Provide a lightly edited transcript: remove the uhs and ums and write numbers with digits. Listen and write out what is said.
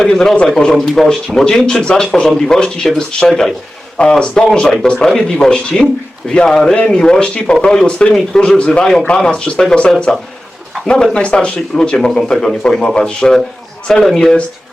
Pewien rodzaj pożądliwości. Młodzieńczych zaś pożądliwości się wystrzegaj, a zdążaj do sprawiedliwości, wiary, miłości, pokoju z tymi, którzy wzywają Pana z czystego serca. Nawet najstarsi ludzie mogą tego nie pojmować, że celem jest